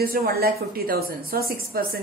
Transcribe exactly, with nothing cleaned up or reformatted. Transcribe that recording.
One lakh fifty thousand. So six percent.